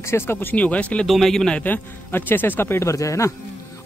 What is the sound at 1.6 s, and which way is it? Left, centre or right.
Speech, left.